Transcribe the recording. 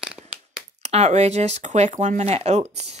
Outrageous, quick 1-minute oats.